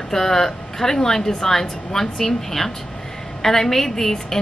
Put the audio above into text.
The Cutting Line Designs one seam pant, and I made these in